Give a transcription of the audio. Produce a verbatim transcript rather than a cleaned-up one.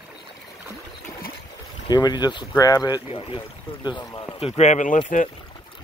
You want me to just grab it? Yeah, yeah, just, just, just grab it and lift it?